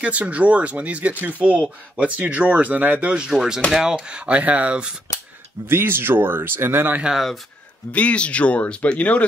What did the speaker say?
get some drawers. When these get too full, let's do drawers. Then I had those drawers, and now I have these drawers, and then I have these drawers. But you notice